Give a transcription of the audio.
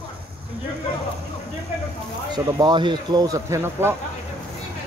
So the bar here is closed at 10 o'clock.